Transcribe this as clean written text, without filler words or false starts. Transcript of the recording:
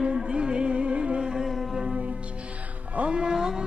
Diyerek ama.